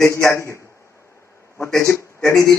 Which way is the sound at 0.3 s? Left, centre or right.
Left.